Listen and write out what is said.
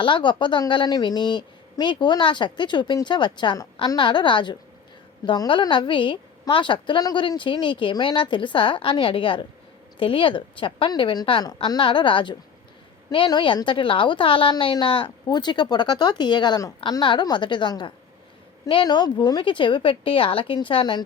చాలా గొప్ప దొంగలని విని మీకు నా శక్తి చూపించవచ్చాను అన్నాడు రాజు. దొంగలు నవ్వి, మా శక్తులను గురించి నీకేమైనా తెలుసా అని అడిగారు. తెలియదు, చెప్పండి వింటాను అన్నాడు రాజు. నేను ఎంతటి లావు తాళాన్నైనా పూచిక పుడకతో తీయగలను అన్నాడు మొదటి దొంగ. నేను భూమికి చెవి పెట్టి ఆలకించానంటే.